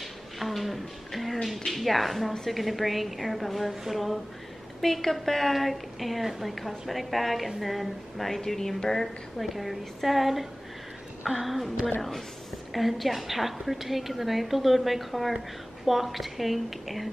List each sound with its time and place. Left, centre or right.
0.4 s a sound: centre
1.7 s a woman's voice: centre
4.8 s a woman's voice: centre
9.4 s a woman's voice: centre
12.7 s a woman's voice: centre